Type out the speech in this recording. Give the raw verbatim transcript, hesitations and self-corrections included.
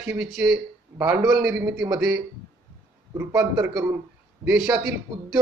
ठेवीचे भांडवल निर्मितीमध्ये रूपांतर करून देशातील उद्योग.